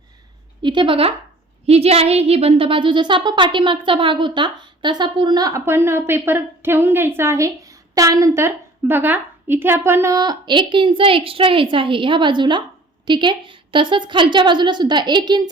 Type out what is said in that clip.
इथे बघा, ही जी आहे ही बंद बाजू, जसा आपण पाठीमागचा भाग होता तसा पूर्ण आपण पेपर ठेवून घ्यायचा आहे. त्यानंतर बघा, इथे आपण 1 इंच एक्स्ट्रा घ्यायचा आहे ह्या बाजूला, ठीक आहे. तसंच खालच्या बाजूला सुद्धा 1 इंच.